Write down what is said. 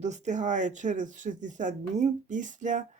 Достигає через 60 днів після.